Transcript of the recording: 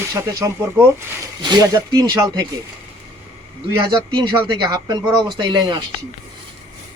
সাথে সম্পর্ক 2003 সাল থেকে। 2003 সাল থেকে হাফ প্যান্ট পরা অবস্থায় এই লাইনে আসছি।